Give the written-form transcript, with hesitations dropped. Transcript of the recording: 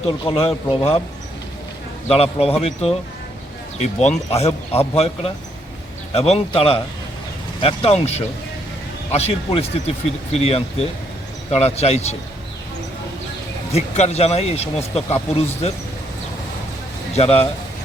কলহের প্রভাব দ্বারা প্রভাবিত এই বন্ধ আহ্বায়করা এবং তারা একটা অংশ আশির পরিস্থিতি ফিরিয়ে আনতে তারা চাইছে। ধিক্কার জানাই এই সমস্ত কাপুরুষদের যারা।